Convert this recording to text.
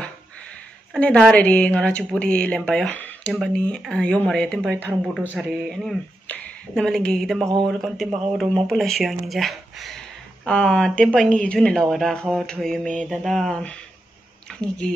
ཨ་ནི་ད་རེ་རེ་ང་རང་གཅིག་པུ་རེ་ལེན་པ་ཡོ། བསྟན་པ་ནི་ཡོད་མ་རེད། བསྟན་པ་ཐག་རིང་པོ་འགྲོ་ས་རེད། ཨ་ནི་རྣམ་པ་ལྷན་རྒྱས་ཀྱིས་བསྟན་པ་ག་བ་རེད་བསྟན་པ་ག་བ་འགྲོ་མང་པོ་ལ་ཞུ་ཡ་ཉིན་བྱ། བསྟན་པ་ངེད་ཀྱི་ཇུ་ནི་ལ་བ་ར་ག་བ་འགྲོ་ཡོད་མེད་ད་ལྟ། ངེད་ཀྱི།